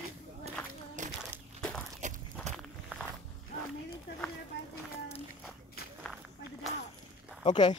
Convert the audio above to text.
Maybe it's over there by the dock. Okay.